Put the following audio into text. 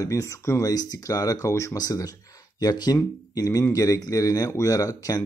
Kalbin sükûn ve istikrara kavuşmasıdır. Yakin, ilmin gereklerine uyarak kendi